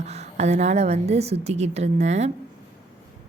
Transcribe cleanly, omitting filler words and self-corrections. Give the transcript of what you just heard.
அதனால் வந்து சுற்றிக்கிட்டு இருந்தேன்.